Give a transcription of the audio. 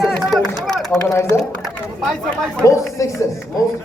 Sports organizer. Most sixes, most.